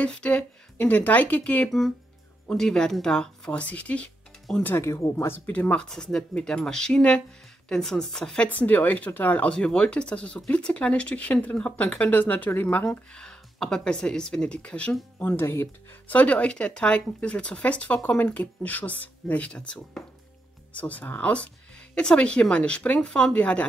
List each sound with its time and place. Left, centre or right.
0.0 s speech: centre
2.4 s speech: centre
4.5 s speech: centre
4.8 s speech: left
5.1 s speech: left; by 8.5 s centre
8.5 s speech: left
15.1 s speech: left
16.1 s speech: left